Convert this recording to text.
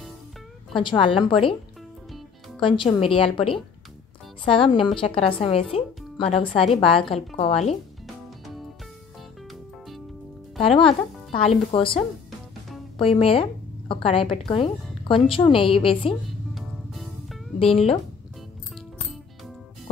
కొంచెం అల్లం పొడి, కొంచెం మిరియాల పొడి, సగం నిమ్మ చెక్క రసం వేసి మరొకసారి బాగా కలుపుకోవాలి. తర్వాత తాలింపు కోసం పొయ్యి మీద ఒక కడాయి పెట్టుకొని కొంచెం నెయ్యి వేసి దీనిలో